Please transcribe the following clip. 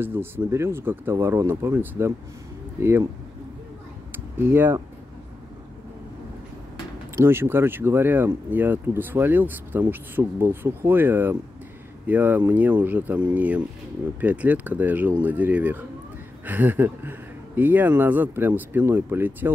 Взгромоздился на березу, как та ворона, помните, да? И я... Ну, в общем, короче говоря, я оттуда свалился, потому что сук был сухой, а мне уже там не 5 лет, когда я жил на деревьях. И я назад прям спиной полетел.